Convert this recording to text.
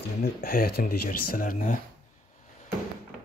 Yəni həyətin digər hissələrinə.